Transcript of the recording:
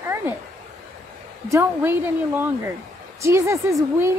Earn it. Don't wait any longer. Jesus is waiting.